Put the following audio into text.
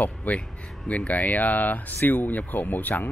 Về nguyên cái siêu nhập khẩu màu trắng.